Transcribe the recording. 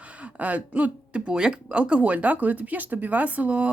Ну, типу, як алкоголь, да? Коли ти п'єш, тобі весело.